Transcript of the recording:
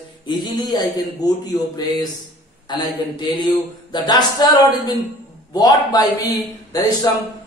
Easily I can go to your place and I can tell you the duster what has been bought by me, there is some